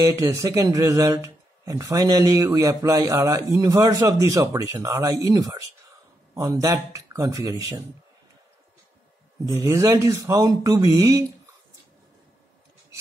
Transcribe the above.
Get a second result, and finally we apply Ri inverse of this operation, Ri inverse, on that configuration. The result is found to be